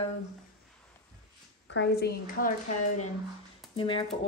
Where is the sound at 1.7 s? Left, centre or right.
Left.